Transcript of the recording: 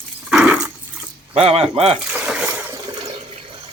มา มา มา